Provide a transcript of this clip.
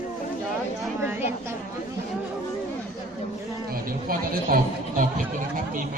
เดี๋ยวพ่อจะได้ตอกเข็มกันนะครับมี